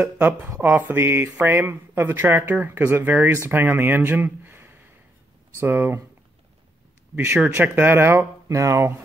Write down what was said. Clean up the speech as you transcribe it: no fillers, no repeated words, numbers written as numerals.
Up off of the frame of the tractor, because it varies depending on the engine. So be sure to check that out. Now,